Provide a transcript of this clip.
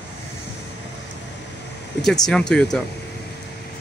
Le 4 cylindres Toyota.